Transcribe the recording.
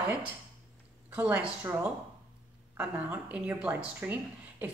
Cholesterol amount in your bloodstream. If